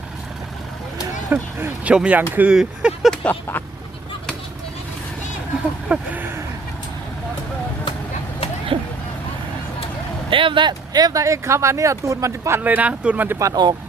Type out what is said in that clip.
ชมอย่างคือ เอฟแต่เอฟขับอันเนี้ยตูดมันจะปัดเลยนะ ตูดมันจะปัดออก